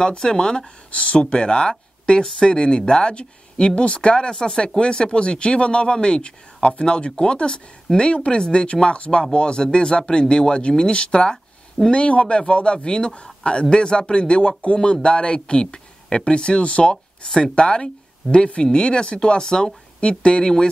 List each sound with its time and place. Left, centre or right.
0.2 s speech: left
0.9 s a man's voice: left
7.5 s speech: left
8.1 s a man's voice: left